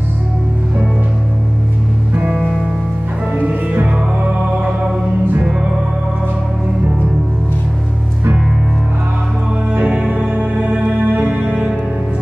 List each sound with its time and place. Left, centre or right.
2.3 s music: centre
3.8 s music: right
9.8 s music: right
11.4 s music: right